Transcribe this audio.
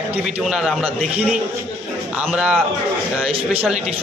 Activity ওনার আমরা দেখিনি। আমরা স্পেশালিটি।